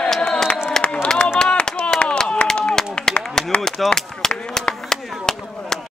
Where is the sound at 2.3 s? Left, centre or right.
Centre.